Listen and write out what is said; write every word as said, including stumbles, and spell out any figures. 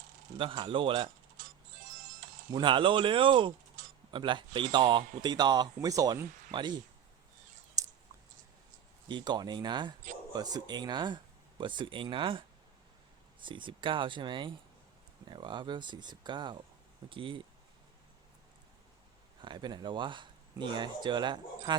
ต้องหาโล่แล้ว หมุนหาโล่เร็ว ไม่เป็นไร ตีต่อ กูตีต่อ กูไม่สน มาดิ ดีก่อนเองนะ เปิดศึกเองนะ เปิดศึกเองนะ สี่สิบเก้า ใช่ไหม ไหนวะเวล สี่สิบเก้า เมื่อกี้ หายไปไหนแล้ววะ นี่ไง เจอแล้ว